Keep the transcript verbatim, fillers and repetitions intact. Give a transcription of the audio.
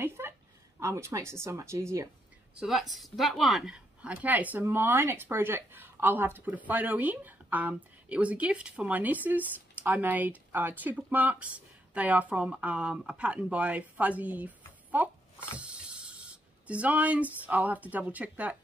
It, um, which makes it so much easier. So that's that one. Okay, so my next project, I'll have to put a photo in. Um, it was a gift for my nieces. I made uh, two bookmarks. They are from um, a pattern by Fuzzy Fox Designs. I'll have to double check that.